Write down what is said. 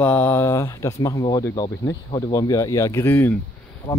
Aber das machen wir heute, glaube ich, nicht. Heute wollen wir eher grillen. Aber